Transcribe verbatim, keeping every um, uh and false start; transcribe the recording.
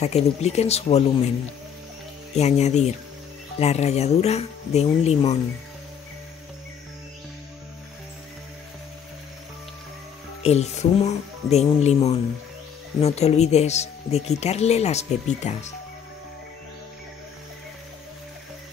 Hasta que dupliquen su volumen y añadir la ralladura de un limón, el zumo de un limón. No te olvides de quitarle las pepitas.